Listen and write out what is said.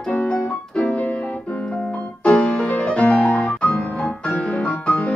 (no speech)